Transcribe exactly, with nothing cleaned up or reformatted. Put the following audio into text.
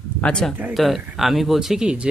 আচ্ছা, তো আমি বলছি কি যে।